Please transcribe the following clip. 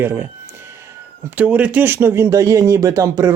Теоретично він дає ніби там при.